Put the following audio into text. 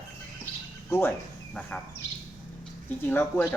กล้วยนะครับ จริงๆแล้วกล้วยกับ